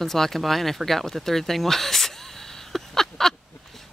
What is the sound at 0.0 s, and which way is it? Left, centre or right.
Speech, centre.